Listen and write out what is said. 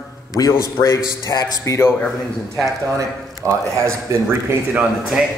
Wheels, brakes, tach, speedo, everything's intact on it. It has been repainted on the tank.